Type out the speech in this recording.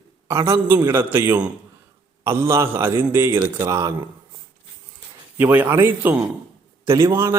அடங்கும் இடத்தையும் அல்லாஹ் அறிந்தே இருக்கிறான். இவை அனைத்தும் தெளிவான.